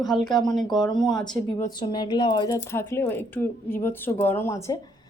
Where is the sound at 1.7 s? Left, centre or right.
Centre.